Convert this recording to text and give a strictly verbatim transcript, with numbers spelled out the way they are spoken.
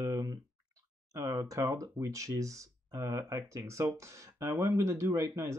um, uh, card which is uh, acting. So uh, what I'm gonna do right now is